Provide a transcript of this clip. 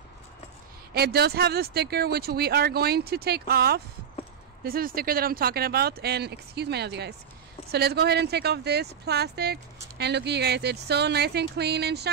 It does have the sticker, which we are going to take off. This is the sticker that I'm talking about, and excuse my nails, you guys. So let's go ahead and take off this plastic, and look at you guys, it's so nice and clean and shiny.